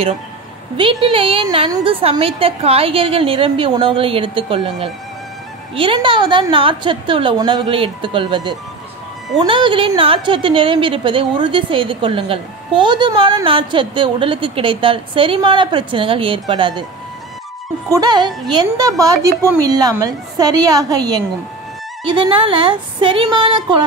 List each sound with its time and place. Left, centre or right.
0.7 s a woman's voice: right
17.8 s a woman's voice: centre